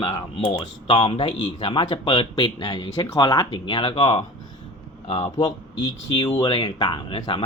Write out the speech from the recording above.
โหมด Storm ได้อีก สามารถจะเปิดปิดนะอย่างเช่นคอรัสอย่างเงี้ยแล้วก็ พวก EQ อะไรต่างๆนะสามารถ